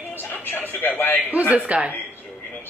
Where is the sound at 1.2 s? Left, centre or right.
Right.